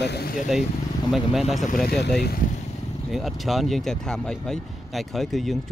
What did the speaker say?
ជាដីមិនមែនដីសប្រិទេដីនេះឥដ្ឋច្រើនយើងចេះថាអីអីថ្ងៃក្រោយគឺយើង។